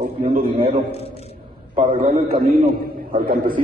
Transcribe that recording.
Estamos pidiendo dinero para arreglar el camino al campesino.